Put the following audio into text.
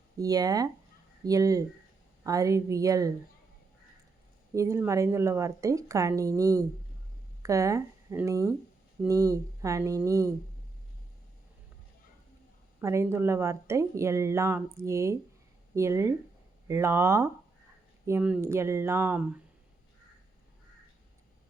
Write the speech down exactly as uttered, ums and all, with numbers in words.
ய இல் அறிவியல். இதில் மறைந்துள்ள வார்த்தை கணினி. க ணி னி கணினி. மறைந்துள்ள வார்த்தை எல்லாம். ஏ எல் லா எம் எல்லாம்.